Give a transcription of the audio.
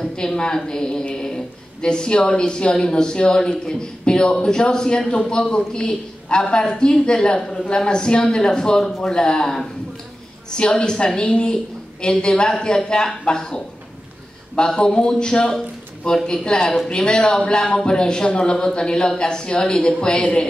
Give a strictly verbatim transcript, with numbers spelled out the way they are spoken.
Un tema de, de Scioli, Scioli, no Scioli, que, pero yo siento un poco que a partir de la proclamación de la fórmula Scioli-Zannini, el debate acá bajó. Bajó mucho porque, claro, primero hablamos, pero yo no lo voto ni loca a Scioli, después.